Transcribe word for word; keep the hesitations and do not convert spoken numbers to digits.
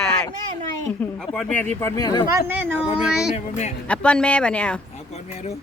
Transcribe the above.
แม่หน่อย เอาป้อนแม่ที่ป้อนแม่เร็ว ป้อนแม่หน่อย ป้อนแม่ป้อนแม่ป้อนแม่ อ่ะป้อนแม่บ่เนี่ยเอา เอาป้อนแม่ดู